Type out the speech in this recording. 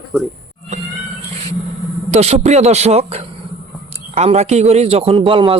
তো সুপ্রিয় দর্শক, আমরা কি করি, যখন বোয়াল মাছ।